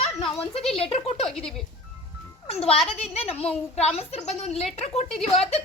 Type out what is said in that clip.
ನಾವು ಒಂದ್ಸತಿ ಲೆಟರ್ ಕೊಟ್ಟು ಹೋಗಿದ್ದೀವಿ. ಒಂದು ವಾರದ ಹಿಂದೆ ನಮ್ಮ ಗ್ರಾಮಸ್ಥರು ಬಂದು ಒಂದು ಲೆಟರ್ ಕೊಟ್ಟಿದ್ದೀವಿ. ಅದಕ್ಕೆ.